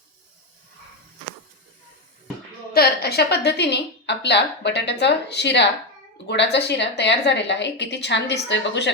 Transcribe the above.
तर अशा पद्धतीने आपला बटाट्याचा शिरा, गुळाचा शिरा तयार झालेला आहे. किती छान दिसतोय बघू शकता.